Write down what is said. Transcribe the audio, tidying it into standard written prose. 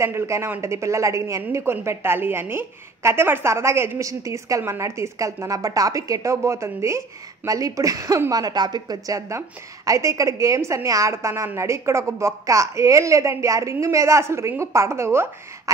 తల్లిదండ్రులకైనా ఉంటుంది, పిల్లలు అడిగిన అన్నీ కొనిపెట్టాలి అని. కాకపోతే వాడు సరదాగా ఎగ్జిబిషన్ తీసుకెళ్ళమన్నాడు, తీసుకెళ్తున్నాను. అబ్బా టాపిక్ ఎటో పోతుంది, మళ్ళీ ఇప్పుడు మన టాపిక్ వచ్చేద్దాం. అయితే ఇక్కడ గేమ్స్ అన్నీ ఆడతాను అన్నాడు. ఇక్కడ ఒక బొక్క, ఏం లేదండి, ఆ రింగ్ మీద అసలు రింగు పడదు.